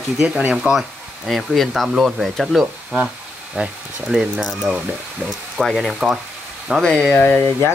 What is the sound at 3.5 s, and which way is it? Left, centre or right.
Speech, centre.